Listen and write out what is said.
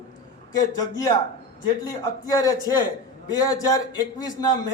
કે જગ્યા જેટલી અત્યારે છે 2021ના.